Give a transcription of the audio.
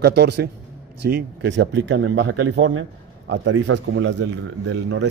14, ¿sí?, que se aplican en Baja California, a tarifas como las del noreste.